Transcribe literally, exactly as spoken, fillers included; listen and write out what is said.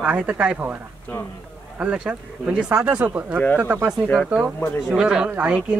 आहे तर काय फवारा. आलं लक्षात? म्हणजे साधं सोपं रक्त तपासणी करतो, शुगर आहे की.